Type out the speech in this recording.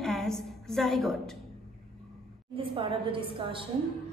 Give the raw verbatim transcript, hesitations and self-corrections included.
As zygote. In this part of the discussion,